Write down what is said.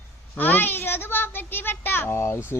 ആ 20 പോക്കറ്റ് പെട്ടാ. ആ.